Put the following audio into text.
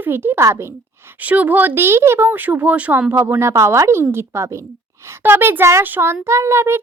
পাবেন, শুভ দিক এবং শুভ সম্ভাবনা পাওয়ার ইঙ্গিত পাবেন। তবে যারা সন্তান লাভের